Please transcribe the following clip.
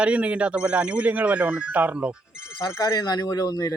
ഇതിന്റെ അകത്ത് വല്ല ആനുകൂല്യങ്ങൾ വല്ലതും കിട്ടാറുണ്ടോ? സർക്കാരിൽ നിന്ന് അനുകൂലമൊന്നുമില്ല.